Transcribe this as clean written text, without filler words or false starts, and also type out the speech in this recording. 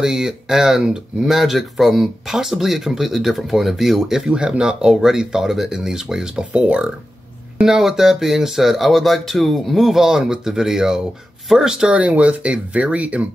And magic from possibly a completely different point of view if you have not already thought of it in these ways before. Now, with that being said, I would like to move on with the video, first starting with a very